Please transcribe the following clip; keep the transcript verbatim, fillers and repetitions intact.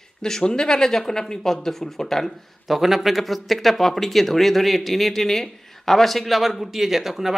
কিন্তু সন্ধেবেলা যখন আপনি পদ্ম ফুল ফোটান, তখন আপনাকে প্রত্যেকটা পাপড়িকে ধরে ধরে টেনে টেনে আবার সেগুলো আবার গুটিয়ে যায়, তখন আবার।